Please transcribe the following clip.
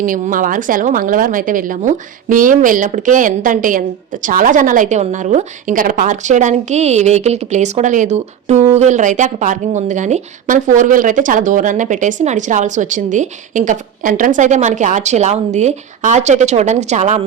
మేము మా వారికి సెలవు మంగళవారం అయితే వెళ్ళాము. మేము వెళ్ళినప్పటికే ఎంత అంటే ఎంత చాలా జనాలు అయితే ఉన్నారు. ఇంకా అక్కడ పార్క్ చేయడానికి వెహికల్కి ప్లేస్ కూడా లేదు. 2 వీలర్ అయితే అక్కడ పార్కింగ్ ఉంది, కానీ మనకి 4 వీలర్ అయితే చాలా దూరాన్నే పెట్టేసి నడిచి రావాల్సి వచ్చింది. ఇంకా ఎంట్రన్స్ అయితే మనకి ఆర్చ్ ఇలా ఉంది. ఆర్చ్ అయితే చూడడానికి చాలా.